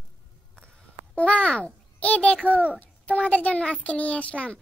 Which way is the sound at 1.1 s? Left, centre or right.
Left.